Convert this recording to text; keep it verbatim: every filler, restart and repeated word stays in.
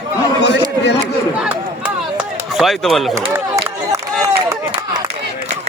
ছয় তো বললো সব।